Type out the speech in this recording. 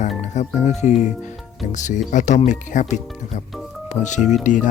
นะครับนั่นก็คือหนังสือ Atomic Habit นะครับพอชีวิตดีได้